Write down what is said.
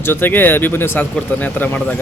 ಜೊತೆಗೆ ಅಭಿಮನ್ಯು ಸಾಥ್ ಕೊಡ್ತಾನೆ ಆ ಥರ ಮಾಡಿದಾಗ.